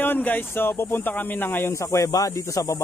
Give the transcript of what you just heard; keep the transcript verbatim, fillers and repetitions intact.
Ngayon guys, so pupunta kami na ngayon sa kuweba dito sa baba.